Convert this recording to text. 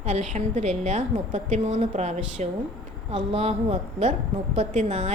അൽഹംദുലില്ലാഹ് 33 പ്രാവശ്യവും അല്ലാഹു അക്ബർ 34.